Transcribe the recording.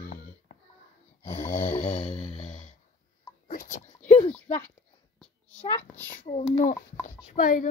Who's that? Satchel, not Spider.